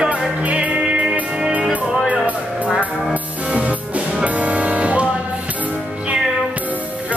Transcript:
You're a king or you're a clown. Once you